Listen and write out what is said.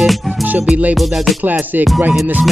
Should be labeled as a classic, right in the.